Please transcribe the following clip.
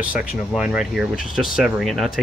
Section of line right here, which is just severing it, not taking.